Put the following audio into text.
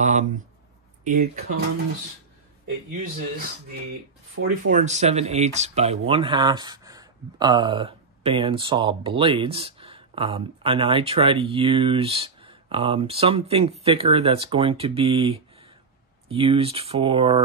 It uses the 44 7/8 by 1/2 bandsaw blades. And I try to use something thicker that's going to be used for